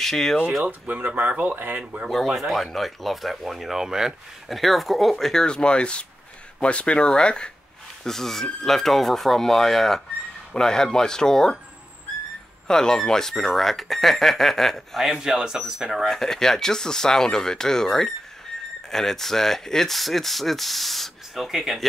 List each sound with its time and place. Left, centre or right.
0.0 s speech: centre
0.7 s speech: right
1.8 s speech: right
2.0 s speech: centre
4.5 s speech: centre
8.0 s speech: centre
12.6 s speech: centre
15.1 s speech: centre
15.9 s speech: centre